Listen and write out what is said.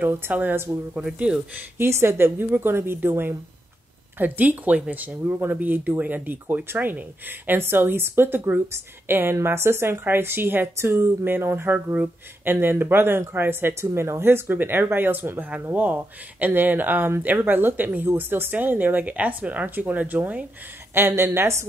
Telling us what we were going to do. He said that we were going to be doing a decoy mission. We were going to be doing a decoy training. And so he split the groups, and my sister in Christ, she had two men on her group, and then the brother in Christ had two men on his group, and everybody else went behind the wall. And then everybody looked at me who was still standing there like, Aspen, aren't you going to join? And then that's